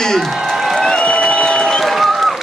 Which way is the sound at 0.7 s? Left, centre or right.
Centre.